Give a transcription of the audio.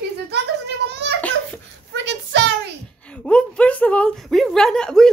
That doesn't even work. Freaking sorry. Well, first of all, we ran out, we